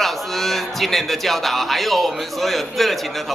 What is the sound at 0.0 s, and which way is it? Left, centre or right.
A man's voice, centre.